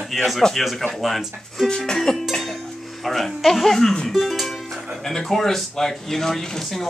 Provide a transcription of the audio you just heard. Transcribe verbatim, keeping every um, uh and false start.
He has a, he has a couple lines. All right. And the chorus, like, you know, you can sing